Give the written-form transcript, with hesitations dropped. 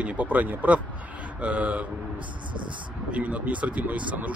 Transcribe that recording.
Попрание прав именно административного истца.